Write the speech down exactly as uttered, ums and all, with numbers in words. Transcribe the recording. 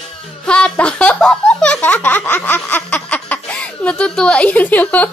Hataw. Natutuwa yun si Mama.